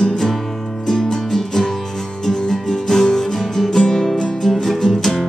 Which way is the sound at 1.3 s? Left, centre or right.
Centre.